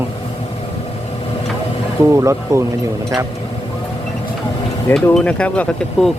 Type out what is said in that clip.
กู้รถปูนกันอยู่นะครับ เดี๋ยวดูนะครับว่าเขาจะกู้